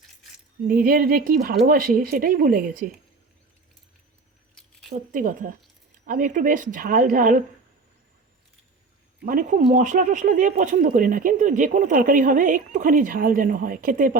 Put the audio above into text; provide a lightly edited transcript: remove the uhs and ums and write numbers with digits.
নিজের যে কী ভালোবাসি সেটাই ভুলে গেছি, সত্যি কথা। আমি একটু বেশ ঝাল ঝাল, মানে খুব মশলা টশলা দিয়ে পছন্দ করি না, কিন্তু যে কোনো তরকারি হবে একটুখানি ঝাল যেন হয়, খেতে।